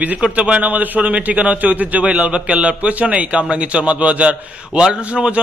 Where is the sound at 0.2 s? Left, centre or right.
Right.